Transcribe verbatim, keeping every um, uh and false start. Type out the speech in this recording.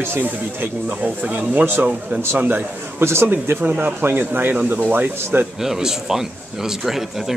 Seemed to be taking the whole thing in, more so than Sunday. Was there something different about playing at night under the lights that... Yeah, it was fun. It was great. I think.